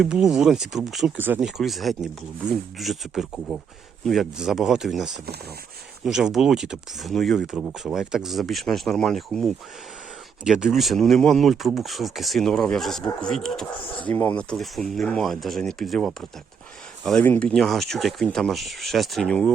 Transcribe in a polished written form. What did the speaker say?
Було в уранці пробуксовки задніх коліс геть не було, бо він дуже цуперкував. Ну як забагато він на себе брав. Ну вже в болоті, то в гнойові пробуксував. А як так за більш-менш нормальних умов. Я дивлюся, ну нема ноль пробуксовки, син орав, я вже з боку відео, так знімав на телефон, немає, навіть не підривав протектор. Але він, бідняга, аж чуть, як він там аж шестерню.